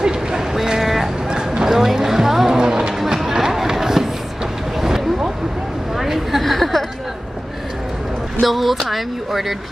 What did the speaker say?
We're going home. Yes. The whole time you ordered